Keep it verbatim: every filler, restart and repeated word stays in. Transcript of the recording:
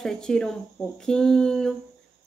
Você tira um pouquinho,